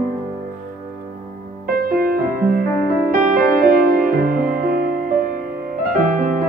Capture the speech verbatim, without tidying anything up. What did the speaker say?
(no speech)